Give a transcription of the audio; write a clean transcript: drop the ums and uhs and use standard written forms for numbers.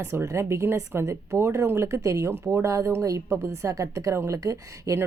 சொல்கிறேன். பிகினர்ஸ்க்கு வந்து போடுறவங்களுக்கு தெரியும், போடாதவங்க இப்போ புதுசாக கற்றுக்கிறவங்களுக்கு என்னோட.